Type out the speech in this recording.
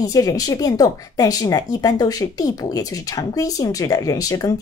一些人事变动，但是呢，一般都是递补，也就是常规性质的人事更。